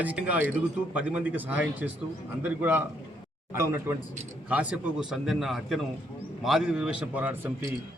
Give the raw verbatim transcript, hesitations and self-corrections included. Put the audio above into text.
రాజకీయంగా ఎదుగుతూ పది మందికి సహాయం చేస్తూ అందరికి కూడా ఉన్నటువంటి కాశ్యపు సందన్న హత్యను మాదిగ రిజర్వేషన్ పోరాట సమితి.